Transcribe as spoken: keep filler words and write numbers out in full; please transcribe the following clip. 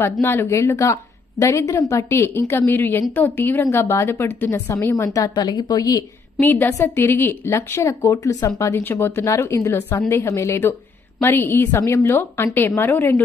పద్నాలుగేళ్లుగా దరిద్రం పట్టి ఇంకా మీరు ఎంతో తీవ్రంగా బాధపడుతున్న సమయమంతా తొలగిపోయి మీ దశ తిరిగి లక్షల కోట్లు సంపాదించబోతున్నారు. ఇందులో సందేహమే లేదు. మరి ఈ సమయంలో అంటే మరో రెండు